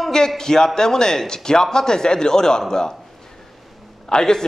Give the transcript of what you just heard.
게 기하 때문에 기하 파트에서 애들이 어려워하는 거야. 알겠습니까?